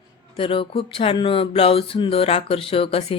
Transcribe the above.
तर खूप छान ब्लाऊज, सुंदर आकर्षक असे.